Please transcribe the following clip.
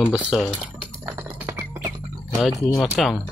Besar. Lajunya makan.